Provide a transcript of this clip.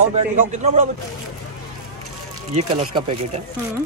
कितना बड़ा ये कलर्स का पैकेट है।